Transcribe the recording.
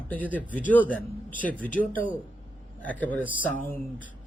আপনি যদি ভিডিও দেন, সেই ভিডিওটাও একেবারে সাউন্ড।